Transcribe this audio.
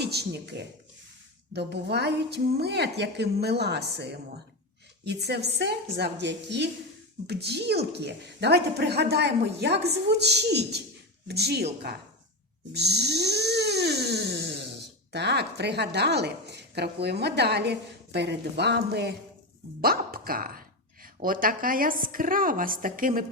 Пасічники добувають мед, яким ми ласуємо. І це все завдяки бджілки. Давайте пригадаємо, як звучить бджілка. Бжж. Так, пригадали. Крокуємо далі. Перед вами бабка. Отака яскрава з такими